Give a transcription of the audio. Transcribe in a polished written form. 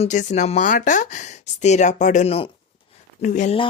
చేసిన మాట స్థిరపడును. నువ్వు ఎలా